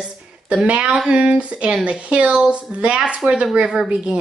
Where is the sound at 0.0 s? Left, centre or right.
Right.